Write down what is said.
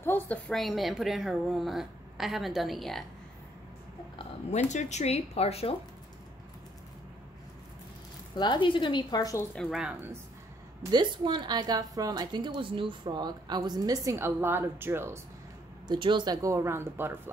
Supposed to frame it and put it in her room. I haven't done it yet. Winter tree partial. A lot of these are going to be partials and rounds. This one I got from, I think it was Newfrog. I was missing a lot of drills. The drills that go around the butterfly.